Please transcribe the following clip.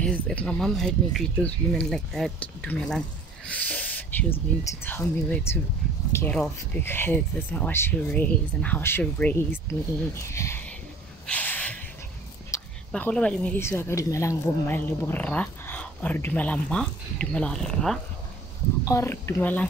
If my mom heard me greet those women like that, dumelang, she was going to tell me where to get off because that's not what she raised and how she raised me. Bagolo ba dumedisiwa ka dumelang bomma le borra, or dumelang ma, dumela rra, or dumelang.